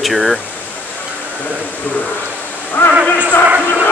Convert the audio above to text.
Interior.